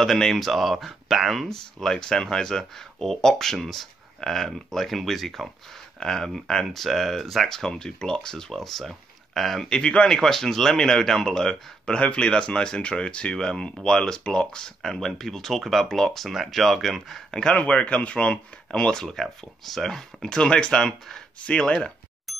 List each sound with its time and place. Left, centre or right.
0.0 s speech: centre
5.9 s speech: centre
9.7 s speech: left
10.1 s speech: centre
17.5 s speech: left
22.3 s bicycle bell: centre